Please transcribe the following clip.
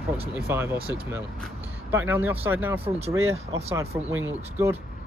Approximately 5 or 6 mil. Back down the offside now, front to rear. Offside front wing looks good.